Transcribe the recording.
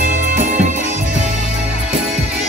(no speech)